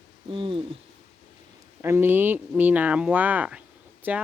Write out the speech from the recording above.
อันนี้มีนามว่าเจ้า